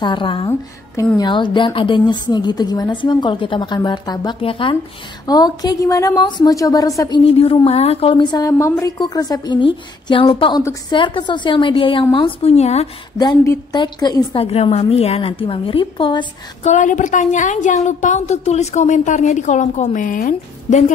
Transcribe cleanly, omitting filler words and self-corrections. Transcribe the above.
Sarang, kenyal, dan ada nyesnya gitu. Gimana sih Mam kalau kita makan martabak ya kan? Oke, gimana Moms mau coba resep ini di rumah? Kalau misalnya Mom recook resep ini, jangan lupa untuk share ke sosial media yang Moms punya dan di tag ke Instagram Mami ya, nanti Mami repost. Kalau ada pertanyaan jangan lupa untuk tulis komentarnya di kolom komen. Dan